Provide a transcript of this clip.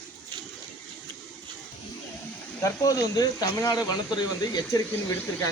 தற்போது வந்து தமிழ்நாடு வனத்துறை வந்து எச்சரிக்கைன்னு விடுத்திருக்காங்க.